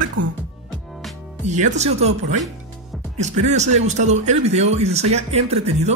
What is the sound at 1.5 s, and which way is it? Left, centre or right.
Speech, right.